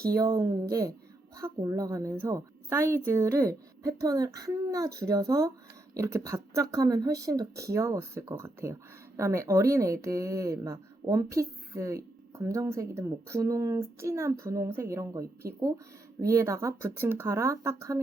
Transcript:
귀여운 게 확 올라가면서 사이즈를 패턴을 하나 줄여서 이렇게 바짝 하면 훨씬 더 귀여웠을 것 같아요. 그다음에 어린애들 막 원피스 검정색이든 뭐 분홍, 진한 분홍색 이런 거 입히고 위에다가 붙임 카라 딱 하면.